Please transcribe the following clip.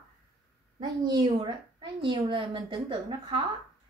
Nó nhiều đó, nó nhiều là mình tưởng tượng nó khó.